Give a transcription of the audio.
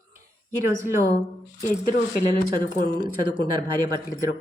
ఈ రోజుల్లో ఇద్దరు పిల్లలు చదువుకుంటున్నారు, భార్యాభర్తలు ఇద్దరు.